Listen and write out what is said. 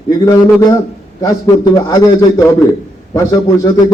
এগুলা হলো গিয়া কাজ করতে হবে, আগে যাইতে হবে। পয়সা থেকে।